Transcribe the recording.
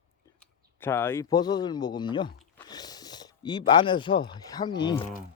자, 이 버섯을 먹으면요, 입 안에서 향이.